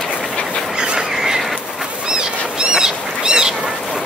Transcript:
(no speech)